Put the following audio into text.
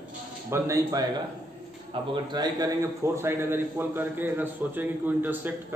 बन नहीं पाएगा। आप अगर ट्राई करेंगे फोर साइड अगर इक्वल करके अगर सोचेंगे कि इंटरसेक्ट।